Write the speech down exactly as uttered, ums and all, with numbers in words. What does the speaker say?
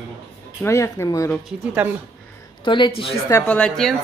Ну а як не мой руки? Иди, там в туалете чистое полотенце.